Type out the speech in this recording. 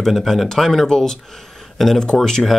Independent time intervals. And then, of course, you have